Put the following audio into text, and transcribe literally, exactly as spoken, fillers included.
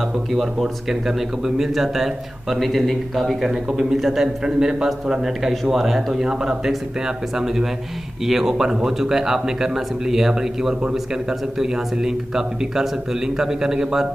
आपको Q R code scan करने को भी मिल जाता है और नीचे लिंक कॉपी करने को भी मिल जाता है। फ्रेंड्स मेरे पास थोड़ा नेट का इशू आ रहा है, तो यहाँ पर आप देख सकते हैं आपके सामने जो है ये ओपन हो चुका है। आपने करना सिंपली यहाँ पर Q R code भी स्कैन कर सकते हो, यहाँ से लिंक कॉपी भी कर सकते हो। लिंक कॉपी करने के बाद।